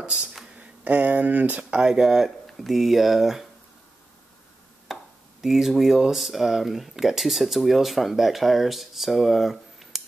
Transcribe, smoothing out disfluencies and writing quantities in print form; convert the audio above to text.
And I got these wheels. Got two sets of wheels, front and back tires. So.